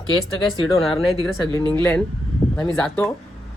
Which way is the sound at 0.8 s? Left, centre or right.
Centre.